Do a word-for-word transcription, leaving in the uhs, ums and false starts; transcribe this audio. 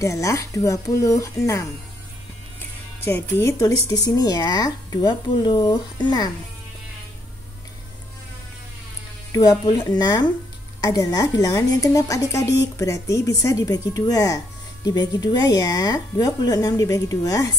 Adalah dua puluh enam. Jadi tulis di sini ya, dua puluh enam. dua puluh enam adalah bilangan yang genap adik-adik, berarti bisa dibagi dua. Dibagi dua ya, dua puluh enam dibagi dua.